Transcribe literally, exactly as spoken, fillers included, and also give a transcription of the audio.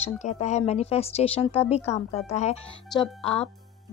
कहता है मैनिफेस्टेशन तभी काम करता है जब आप।